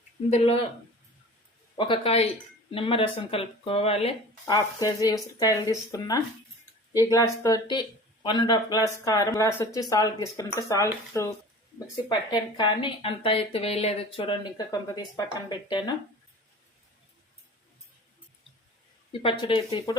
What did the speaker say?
ఇందులో ఒక కాయ నిమ్మరసం కలుపుకోవాలి. హాఫ్ కేజీ ఉసిరికాయలు తీసుకున్నా. ఈ గ్లాస్ తోటి 1.5 గ్లాస్ కారం, గ్లాస్ వచ్చి సాల్ట్ తీసుకుంటే సాల్ట్ మిక్సీ పట్టాను కానీ అంత అయితే వేయలేదు చూడండి, ఇంకా కొంత తీసి పక్కన పెట్టాను. ఈ పచ్చడి అయితే ఇప్పుడు.